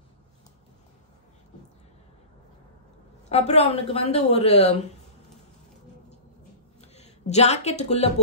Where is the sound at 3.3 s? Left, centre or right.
Left.